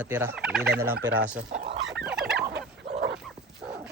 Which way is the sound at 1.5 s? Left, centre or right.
Right.